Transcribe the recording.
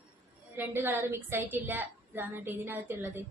രണ്ട് colour mix ആയിട്ടില്ല ഇതാണ് കേട്ടോ ഇതിനകത്തുള്ളത്.